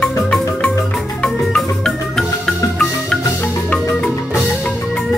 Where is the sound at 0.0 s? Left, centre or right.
Centre.